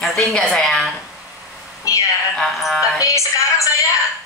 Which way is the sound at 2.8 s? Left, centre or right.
Left.